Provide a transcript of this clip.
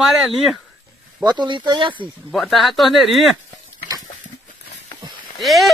Amarelinho. Bota o litro aí, Assis. Bota a torneirinha.